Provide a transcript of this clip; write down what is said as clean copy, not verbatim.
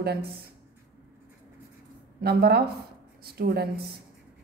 Number of students.